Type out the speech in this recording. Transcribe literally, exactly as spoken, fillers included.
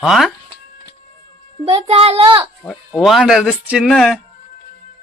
हा. बस झालं. वांडर दिसची ना.